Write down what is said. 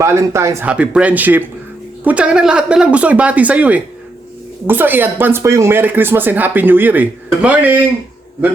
Valentine's, Happy Friendship. Putsang ina, lahat na lang gusto ibati sa'yo eh. Gusto i-advance pa yung Merry Christmas and Happy New Year eh. Good morning! Good